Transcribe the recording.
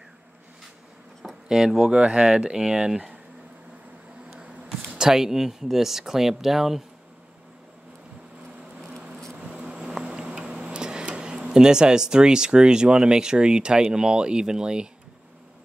And we'll go ahead and tighten this clamp down. And this has 3 screws. You want to make sure you tighten them all evenly.